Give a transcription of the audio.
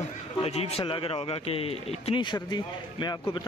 अजीब सा लग रहा होगा कि इतनी सर्दी। मैं आपको बता।